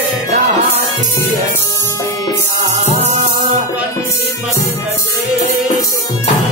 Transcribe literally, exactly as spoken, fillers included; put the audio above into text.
नहाती है दुनिया। गनीमत है ये।